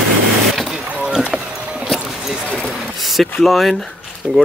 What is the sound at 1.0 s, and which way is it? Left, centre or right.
Rowboat, centre.